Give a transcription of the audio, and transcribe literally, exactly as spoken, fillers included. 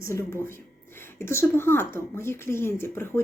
З любов'ю. І дуже багато моїх клієнтів приходять.